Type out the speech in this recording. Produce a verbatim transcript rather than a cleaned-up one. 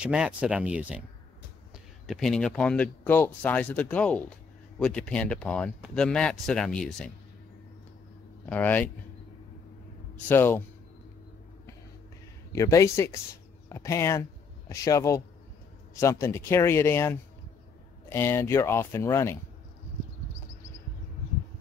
Mats that I'm using. Depending upon the gold, size of the gold would depend upon the mats that I'm using. All right. So your basics, a pan, a shovel, something to carry it in, and you're off and running.